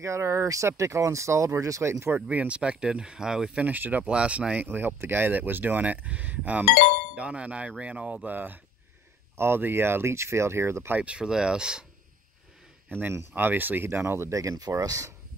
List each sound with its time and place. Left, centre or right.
0.0 s speech: right
2.2 s speech: right
3.6 s speech: right
4.0 s speech: right
4.6 s speech: right
9.4 s speech: right
11.0 s speech: right
12.9 s speech: right
13.8 s speech: right